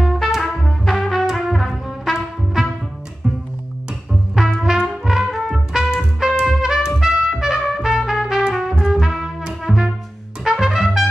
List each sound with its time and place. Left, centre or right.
0.0 s trumpet: centre
1.2 s brass instrument: centre
2.1 s trumpet: centre
4.4 s music: centre
7.0 s trumpet: centre
9.4 s music: centre
10.4 s trumpet: centre